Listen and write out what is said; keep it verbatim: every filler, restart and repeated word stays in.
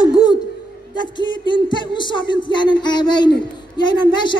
Guud dadkii dhintay u soo dhintay yaanan ceebaynin, yaynan meesha.